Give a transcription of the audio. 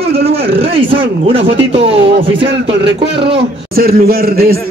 Segundo lugar, Reyson, una fotito oficial para el recuerdo. Tercer lugar de